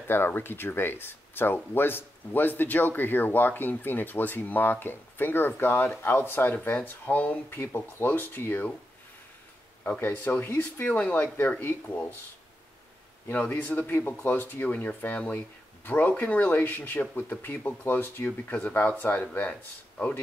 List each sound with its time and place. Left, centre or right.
0.1 s speech: left
9.8 s speech: left
13.3 s speech: left
17.0 s speech: centre
17.4 s speech: left
19.5 s speech: centre